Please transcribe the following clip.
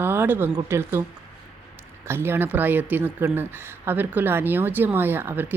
പെൺകുട്ടികൾക്കും കല്യാണപ്രായം എത്തി നിൽക്കുന്നു. അവർക്കുള്ള അനുയോജ്യമായ അവർക്ക്.